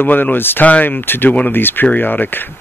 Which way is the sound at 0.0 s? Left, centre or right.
Left.